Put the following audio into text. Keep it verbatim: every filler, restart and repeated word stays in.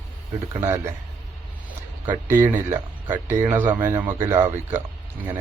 എടുക്കണതല്ലേ, cut ചെയ്യണില്ല. Cut ചെയ്യണ സമയം നമുക്ക് ലാഭിക്കാം ഇങ്ങനെ.